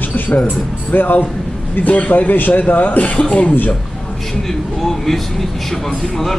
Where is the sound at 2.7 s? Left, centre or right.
Left.